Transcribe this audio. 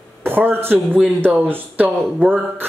Parts of Windows don't work.